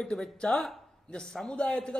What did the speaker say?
வச்சா இந்த சமுதாயத்துக்கு.